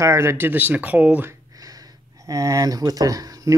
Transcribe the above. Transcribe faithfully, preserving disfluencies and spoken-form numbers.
Tired. I did this in the cold and with the new